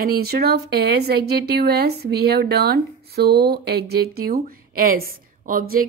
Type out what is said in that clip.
And instead of as adjective as, we have done so adjective as. Object.